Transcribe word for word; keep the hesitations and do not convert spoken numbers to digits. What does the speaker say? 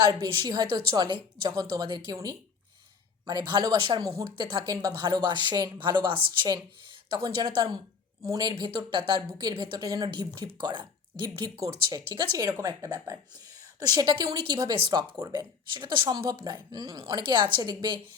তার বেশি হয়তো চলে যখন তোমাদেরকে উনি মানে ভালোবাসার মুহূর্তে থাকেন বা ভালোবাসেন, ভালোবাসছেন, তখন যেন তার মনের ভেতরটা, তার বুকের ভেতরটা যেন ঢিপ ঢিপ করা, ঢিপ ঢিপ করছে, ঠিক আছে, এরকম একটা ব্যাপার। তো সেটাকে উনি কীভাবে স্টপ করবেন? সেটা তো সম্ভব নয়। অনেকে আছে দেখবে।